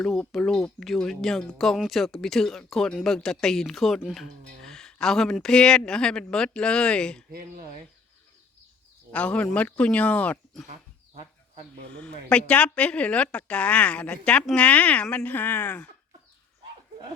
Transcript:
ลูบลูบอยู่ ยังกองเสือกไปถือคน เบิ่งแต่ตีนคน เอาให้มันเพ่น เอาให้มันเบิดเลย เพ่นเลย เอาให้มันหมดคู่ยอด พัดเบอร์รุ่นใหม่ ไปจับเอ๊ะ เพลตะกานะ จับงามันหา